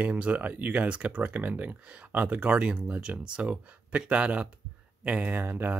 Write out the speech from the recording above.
Games that you guys kept recommending, the Guardian Legend. So pick that up, and